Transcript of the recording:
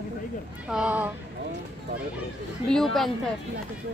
हाँ, blue panther.